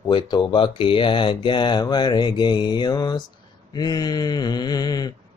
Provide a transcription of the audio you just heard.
وطوباك يا جاورجيوس.